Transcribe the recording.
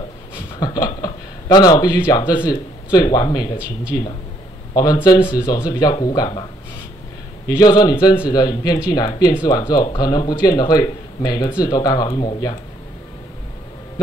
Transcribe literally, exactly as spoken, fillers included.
当然，我必须讲，这是最完美的情境啊。我们真实总是比较骨感嘛，也就是说，你真实的影片进来辨识完之后，可能不见得会每个字都刚好一模一样。